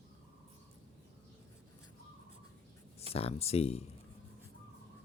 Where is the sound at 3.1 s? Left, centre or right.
Left.